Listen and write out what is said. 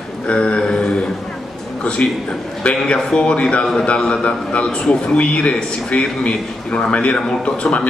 Così venga fuori dal suo fluire e si fermi in una maniera molto, insomma, mi